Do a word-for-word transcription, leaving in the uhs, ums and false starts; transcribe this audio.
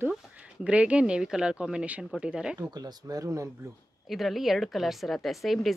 ಗ್ರೇಗೆ navy colour combination ಕೊಟ್ಟಿದ್ದಾರೆ. Two colours, maroon and blue. ಇದರಲ್ಲಿ ಎರಡು ಕಲರ್ಸ್ ಇರುತ್ತೆ, ಸೇಮ್.